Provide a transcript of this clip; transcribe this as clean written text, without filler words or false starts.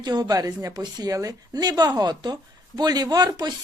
Березня посіяли. Небагато. Болівар посіяли.